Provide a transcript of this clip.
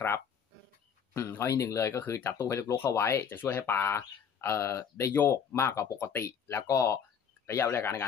ครับ ข้อที่หนึ่งเลยก็คือจัดตู้ให้รกๆเข้าไว้ จะช่วยให้ปลา ได้โยกมากกว่าปกติ แล้วก็ ระยะเวลาในการ